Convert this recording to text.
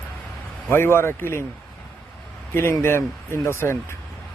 Why you are killing them innocent?